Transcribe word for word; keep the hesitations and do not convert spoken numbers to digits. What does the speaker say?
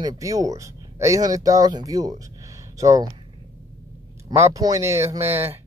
Viewers, eight hundred thousand viewers. So my point is, man,